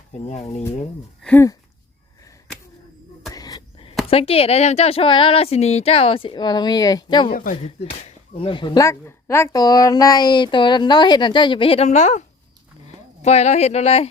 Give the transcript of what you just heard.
เป็นอย่างนี้เลย สังเกตได้จำเจ้าชอยแล้วเราสิหนีเจ้าสิว่าตรงนี้เลยเจ้า ไปสินั่นเพิ่น รักตัวในตัวเราเห็ดนั่นเจ้าอย่าไปเฮ็ดนำเรา ปล่อยเราเฮ็ดเราเลย